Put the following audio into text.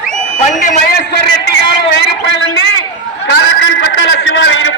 బండి మహేశ్వర్ రెడ్డి గారు 1000 రూపాయలండి. కారకన్ పట్టాల శివ 1000.